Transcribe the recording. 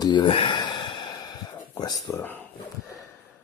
Dire, questo è.